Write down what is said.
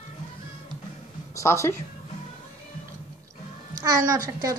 Sausage? I don't know, check the other.